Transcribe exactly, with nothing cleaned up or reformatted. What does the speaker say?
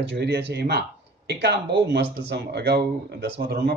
જોઈ રહ્યા છે એમાં એક આ બહુ મસ્ત સમ અગાઉ દસમા ધોરણમાં.